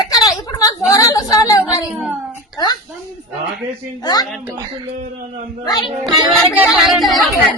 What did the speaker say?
ఎక్కడ ఇప్పుడు మాకు బోరాలు వస్తలేవు మరి. ఆ? మరి.